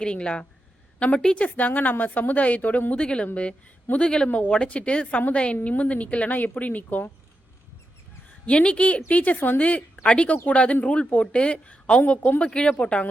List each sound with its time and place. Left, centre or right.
0.0 s a woman's voice: centre
3.0 s a woman's voice: centre
8.4 s a woman's voice: left
12.5 s a woman's voice: centre